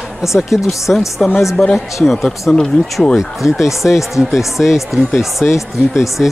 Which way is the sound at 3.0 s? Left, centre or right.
Centre.